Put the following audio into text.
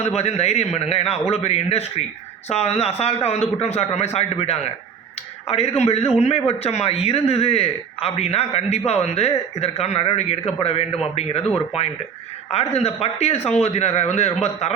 வந்து பார்த்தீங்கன்னா தைரியம் வேணுங்க. ஏன்னா அவ்வளோ பெரிய இண்டஸ்ட்ரி. ஸோ அது வந்து அசால்ட்டாக வந்து குற்றம் சாட்டுற மாதிரி சாட்டிட்டு போயிட்டாங்க. அப்படி இருக்கும் பொழுது உண்மை பட்சமாக இருந்தது அப்படின்னா கண்டிப்பாக வந்து இதற்கான நடவடிக்கை எடுக்கப்பட வேண்டும் அப்படிங்கிறது ஒரு பாயிண்ட். அடுத்து இந்த பட்டியல் சமூகத்தினரை வந்து ரொம்ப தர